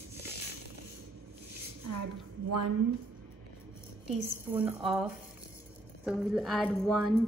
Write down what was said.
Add 1 teaspoon of, so we'll add 1